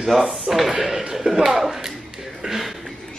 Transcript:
That? So good. Wow.